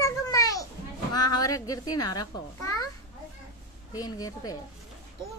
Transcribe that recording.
हाँ, और एक गिरती ना रखो, तीन गिरते।